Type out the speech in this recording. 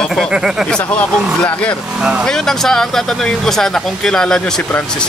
Opo, isa ho akong vlogger. Ngayon, ang tatanungin ko sana kung kilala nyo si Francis.